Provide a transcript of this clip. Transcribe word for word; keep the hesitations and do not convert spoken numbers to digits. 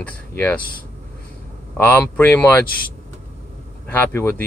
Yes, I'm pretty much happy with the